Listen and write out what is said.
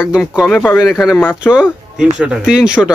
একদম কমে পাবেন এখানে মাত্র 300 টাকা। 300 টাকা।